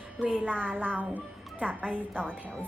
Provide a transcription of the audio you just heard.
เวลาเราจะไปต่อแถว